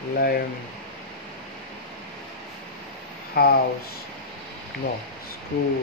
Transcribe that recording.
Lion, house, no, school.